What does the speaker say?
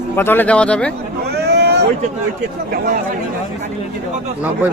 কত হলে দেওয়া যাবে? 90।